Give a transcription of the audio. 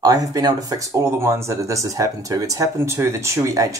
I have been able to fix all of the ones that this has happened to. It's happened to the Chuwi H